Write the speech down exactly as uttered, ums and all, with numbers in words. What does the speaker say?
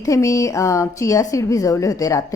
इथे मी chia seed भिजवले होते रात्री.